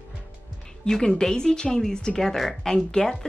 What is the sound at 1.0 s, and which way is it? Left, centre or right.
Speech, centre.